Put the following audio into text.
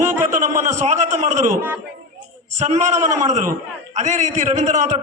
ಹೂ ಕೊಟ್ಟು ನಮ್ಮನ್ನು ಸ್ವಾಗತ ಮಾಡಿದ್ರು, ಸನ್ಮಾನವನ್ನು ಮಾಡಿದ್ರು. ಅದೇ ರೀತಿ ರವೀಂದ್ರನಾಥ.